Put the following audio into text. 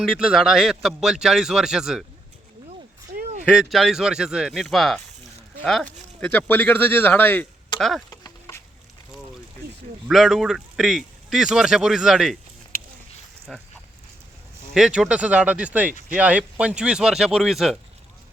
कुंडीतलं झाड आहे तब्बल 40 वर्षाचं. हे 40 वर्षाचं, नीट पहा. हा, त्याच्या पलीकडचं जे झाड आहे, हा, ब्लडवूड ट्री, 30 वर्षापूर्वीचं झाड आहे. हा. हे छोटंसं झाड दिसतंय, हे आहे 25 वर्षापूर्वीचं.